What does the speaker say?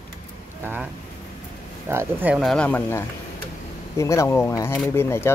Đó. Rồi tiếp theo nữa là mình ghim cái đầu nguồn 20 pin này cho.